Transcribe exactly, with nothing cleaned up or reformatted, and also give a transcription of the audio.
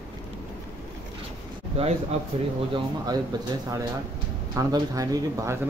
Guys अब free हो जाऊँ मैं, अभी बज रहे हैं साढ़े आठ। खाना तो अभी खाया नहीं क्योंकि बाहर से।